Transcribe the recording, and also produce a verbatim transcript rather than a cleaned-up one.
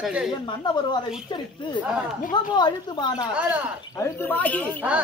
என் மன்னவரோ அதை உச்சரித்து முகமோ அழுத்துமானார். அழுத்துமாகி.